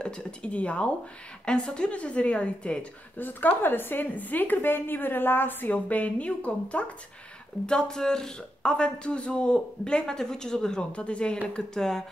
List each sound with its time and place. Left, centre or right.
0.0 s speech: left
3.2 s a woman's voice: left; by 12.0 s centre